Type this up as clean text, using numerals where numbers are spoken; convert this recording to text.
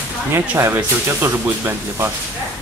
Не отчаивайся, у тебя тоже будет Бентли, Паш.